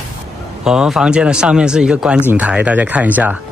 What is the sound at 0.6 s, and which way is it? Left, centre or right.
Speech, centre.